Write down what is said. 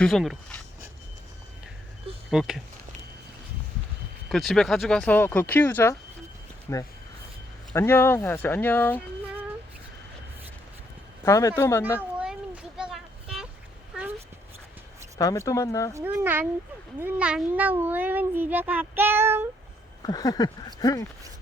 두 손으로. 오케이. 그 집에 가져가서 그거 키우자. 네. 안녕 하세요. 안녕. 다음에 또 만나. 오면 집에 갈게. 다음에 또 만나. 눈 안 나오면 집에 갈게.